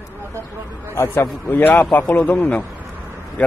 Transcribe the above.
Era apă acolo, domnul meu?